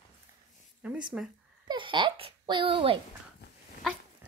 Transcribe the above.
Let me smell. The heck? Wait, wait, wait.